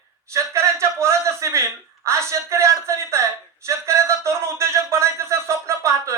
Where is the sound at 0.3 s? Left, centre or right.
Right.